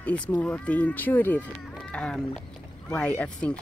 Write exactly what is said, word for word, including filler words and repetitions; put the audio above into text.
Is more of the intuitive um, way of thinking.